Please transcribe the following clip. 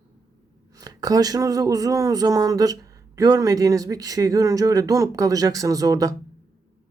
Karşınızda uzun zamandır görmediğiniz bir kişiyi görünce öyle donup kalacaksınız orada.